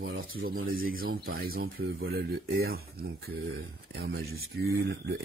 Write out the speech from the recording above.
Bon, alors toujours dans les exemples, par exemple, voilà le R, donc R majuscule, le